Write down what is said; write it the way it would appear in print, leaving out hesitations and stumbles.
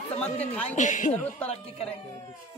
समझ के खाएंगे, जरूर तरक्की करेंगे।